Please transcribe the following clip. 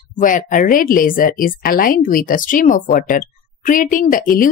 where a red laser is aligned with a stream of water, creating the